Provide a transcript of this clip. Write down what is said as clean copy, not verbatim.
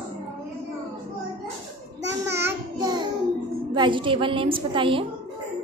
टमाटर। Vegetable names बताइए।